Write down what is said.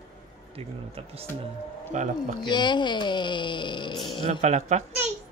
Tingnan mo, tapos na. Palakpak yan. Yay! Walang palakpak?